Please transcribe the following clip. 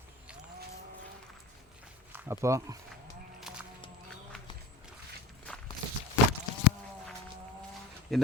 അപ്പോൾ.